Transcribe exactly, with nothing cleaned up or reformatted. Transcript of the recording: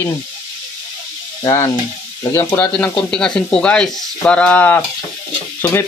Yan. Lagyan po natin ng konting asin po guys para sumip.